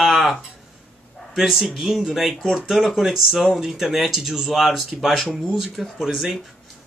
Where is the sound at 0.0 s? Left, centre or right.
Centre.